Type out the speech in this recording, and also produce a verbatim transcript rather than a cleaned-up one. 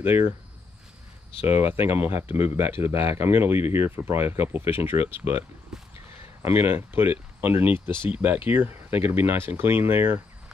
There. So I think I'm gonna have to move it back to the back. I'm gonna leave it here for probably a couple fishing trips, but I'm gonna put it underneath the seat back here. I think it'll be nice and clean there.